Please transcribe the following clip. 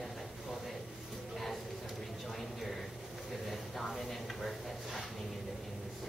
I pulled it as a rejoinder to the dominant work that's happening in the industry.